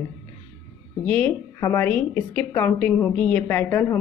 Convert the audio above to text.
ये हमारी skip counting होगी। ये पैटर्न हम।